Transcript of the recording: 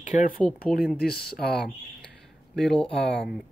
Careful pulling this little